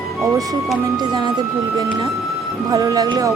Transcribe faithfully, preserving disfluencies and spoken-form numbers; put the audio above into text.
অবশ্যই কমেন্টে জানাতে ভুলবেন না। ভালো লাগলে।